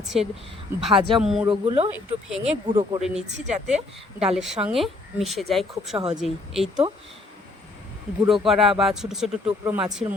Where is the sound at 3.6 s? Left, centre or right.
Centre.